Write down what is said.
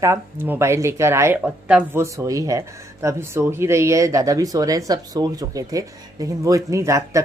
Mobile लेकर आए और तब वो सोई है। तो अभी सो ही रही है, दादा भी सो रहे हैं, सब सो चुके थे, लेकिन वो इतनी रात तक।